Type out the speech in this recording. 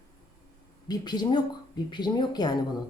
Bir prim yok. Bir prim yok yani bunun.